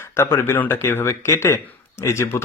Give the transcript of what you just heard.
তারপরে বেলুনটাকে এভাবে কেটে এই যে বোতল।